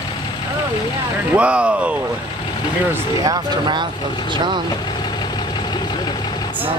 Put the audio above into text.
Oh, yeah. Whoa! Here's the aftermath of the jump.